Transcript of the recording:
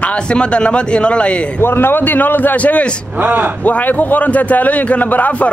Caasimadda nabad iyo nolol ayay ahayd. War nabad iyo nololtaa sheegays waxay ku qorantahay taalooyinka nambar 4.